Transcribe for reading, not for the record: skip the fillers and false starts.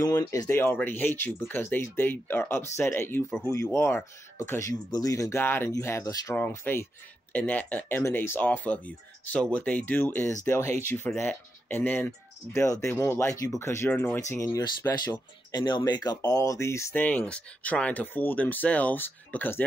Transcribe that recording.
Doing is they already hate you because they are upset at you for who you are, because you believe in God and you have a strong faith, and that emanates off of you. So what they do is they'll hate you for that, and then they won't like you because you're anointing and you're special, and they'll make up all these things trying to fool themselves because they're